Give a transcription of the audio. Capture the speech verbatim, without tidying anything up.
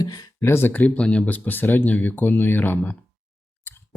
для закріплення безпосередньо віконної рами.